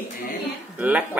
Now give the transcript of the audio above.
Lek.